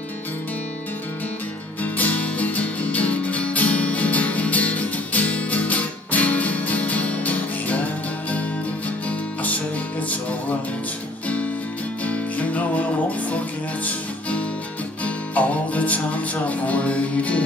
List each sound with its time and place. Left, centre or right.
1.8 s music: left
12.0 s music: left
15.0 s music: left